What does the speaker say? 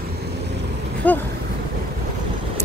Whew.